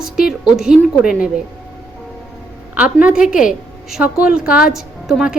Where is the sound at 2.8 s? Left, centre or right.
Centre.